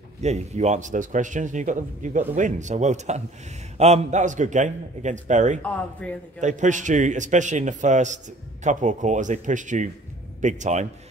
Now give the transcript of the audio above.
Yeah, you answered those questions and you got the win. So well done. That was a good game against Bury. Oh, really good. They pushed you, especially in the first couple of quarters. They pushed you big time.